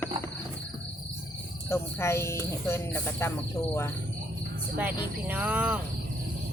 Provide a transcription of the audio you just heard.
ต้มไข่ให้เพิ่นแล้วก็ตำหมักถั่ว สบายดีพี่น้อง